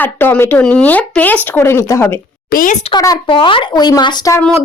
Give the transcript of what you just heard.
আর tomato নিয়ে paste করে নিতে হবে। পেস্ট করার পর ওই মাছটার মধ্যে।